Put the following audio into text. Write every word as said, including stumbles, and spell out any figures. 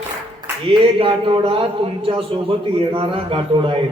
हे गाठोडा तुमच्या सोबत येणारा गाठोडा आहे.